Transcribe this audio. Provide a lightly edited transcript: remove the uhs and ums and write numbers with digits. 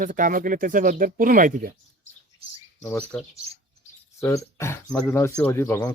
कामं केले त्याच्याबद्दल पूर्ण माहिती द्या. नमस्कार सर, माझं नाव शिवाजी भगवान.